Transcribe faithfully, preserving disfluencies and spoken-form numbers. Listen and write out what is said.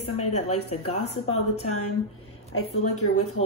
Somebody that likes to gossip all the time. I feel like you're withholding.